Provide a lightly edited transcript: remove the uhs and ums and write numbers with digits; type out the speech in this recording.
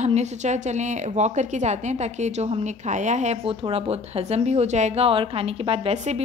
हमने सोचा चलें वॉक करके जाते हैं ताकि जो हमने खाया है वो थोड़ा बहुत हज़म भी हो जाएगा और खाने के बाद वैसे भी।